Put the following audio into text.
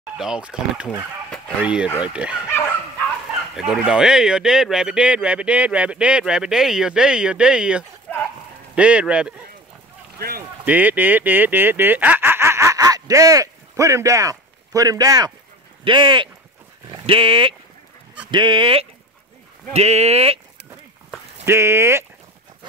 Dog's coming to him. There he is right there. There go the dog. Hey, you dead rabbit, dead rabbit, dead rabbit, dead rabbit. There he is, there he is, there he is. Dead rabbit. Dead, dead, dead, dead, dead. Ah, ah, ah, ah, ah, dead. Put him down. Put him down. Dead. Dead. Dead. Dead. Dead.